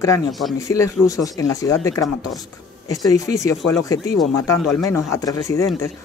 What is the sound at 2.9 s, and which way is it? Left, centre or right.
Speech, centre.